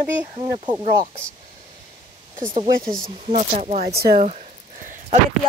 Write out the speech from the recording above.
I'm gonna put rocks because the width is not that wide. So I'll get the